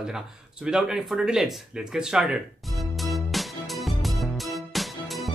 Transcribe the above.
देना। So without any further delays, let's get started.